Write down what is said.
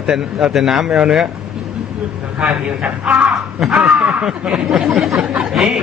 เอาแต่น้ำไม่เอาเนื้อ ข้างๆนี้จับ นี่